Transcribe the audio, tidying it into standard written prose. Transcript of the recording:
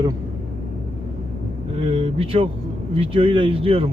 Birçok videoyu da izliyorum.